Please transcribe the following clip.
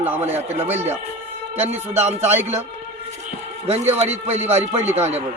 आम्हाला यात्रेला बैल द्या. त्यांनी सुद्धा आमचं ऐकलं. गंगेवाडीत पहिली बारी पडली कांड्यामुळे.